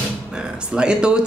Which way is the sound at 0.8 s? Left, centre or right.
Centre.